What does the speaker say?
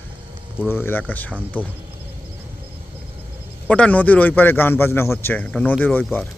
পুরো এলাকা শান্ত। ওটা নদীর ওই পারে গান বাজনা হচ্ছে, ওটা নদীর ওই পার।